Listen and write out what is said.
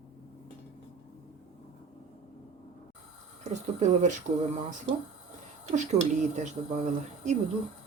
Розтопила вершкове масло, трошки олії теж додала і буду.